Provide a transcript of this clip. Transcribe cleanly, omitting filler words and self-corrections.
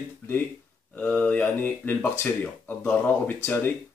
يعني للبكتيريا الضارة، وبالتالي.